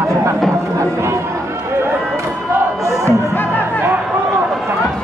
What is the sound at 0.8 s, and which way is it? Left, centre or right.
Run, right.